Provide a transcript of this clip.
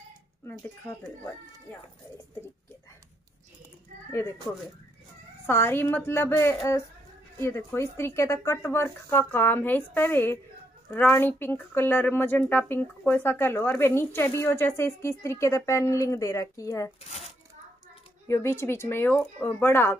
मैं दिखा दूँ एक बार यहाँ पे इस तरीके से। ये देखो बे सारी मतलब, ये देखो इस तरीके का कट वर्क का काम है इस पे भी, रानी pink colour, magenta pink कोई सा कह लो। और वे नीचे भी यो जैसे इसकी इस तरीके से पैनलिंग दे रखी है, यो बीच बीच में यो बड़ा।